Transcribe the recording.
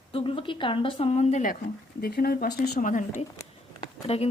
তুগলকি কাণ্ড সম্বন্ধে লেখো। দেখে নাও এই প্রশ্নের সমাধানটি। এটা কিন্তু।